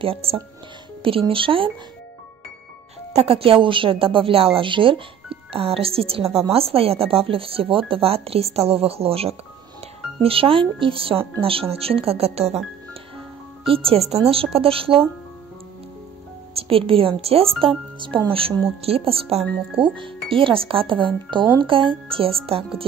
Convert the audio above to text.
перца. Перемешаем. Так как я уже добавляла жир растительного масла, я добавлю всего 2-3 столовых ложек. Мешаем, и все, наша начинка готова. И тесто наше подошло. Теперь берем тесто, с помощью муки посыпаем муку и раскатываем тонкое тесто, где